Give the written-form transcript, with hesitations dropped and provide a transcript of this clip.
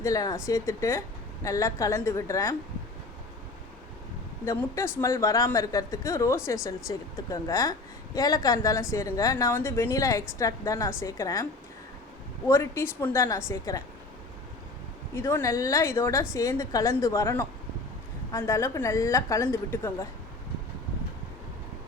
இதில் நான் சேர்த்துட்டு நல்லா கலந்து விடுறேன். இந்த முட்டை ஸ்மெல் வராமல் இருக்கிறதுக்கு ரோஸ் எசன்ஸ் சேர்த்துக்கோங்க. ஏலக்காய் இருந்தாலும் சேருங்க. நான் வந்து வெனிலா எக்ஸ்ட்ராக்ட் தான் நான் சேர்க்குறேன். 1 டீஸ்பூன் தான் நான் சேர்க்குறேன். இதுவும் நல்லா இதோட சேர்ந்து கலந்து வரணும். அந்த அளவுக்கு நல்லா கலந்து விட்டுக்கோங்க.